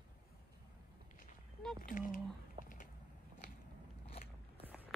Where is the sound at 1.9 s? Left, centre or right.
Left.